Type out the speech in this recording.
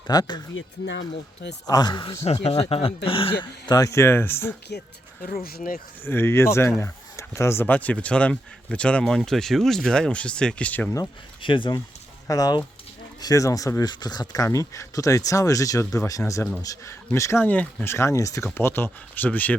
Tak? Do Wietnamu. To jest oczywiście, że tam będzie Tak jest. Bukiet różnych Jedzenia. A teraz zobaczcie, wieczorem oni tutaj się już zbierają wszyscy, jakieś ciemno, siedzą. Hello. Siedzą sobie już przed chatkami. Tutaj całe życie odbywa się na zewnątrz. Mieszkanie jest tylko po to, żeby się